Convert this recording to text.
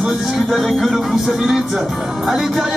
Discuter avec eux 2 ou 5 minutes. Allez derrière.